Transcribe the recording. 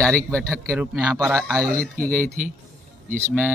औपचारिक बैठक के रूप में यहाँ पर आयोजित की गई थी, जिसमें।